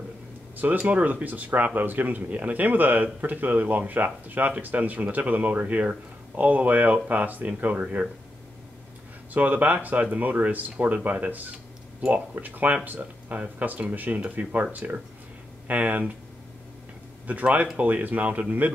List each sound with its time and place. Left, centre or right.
0.6 s speech: right
9.3 s speech: right
17.3 s speech: right